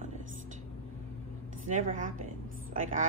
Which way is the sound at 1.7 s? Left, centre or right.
Right.